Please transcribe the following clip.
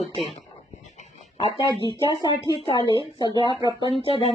होते. आता जिच्यासाठी चाले सगळा प्रपंच.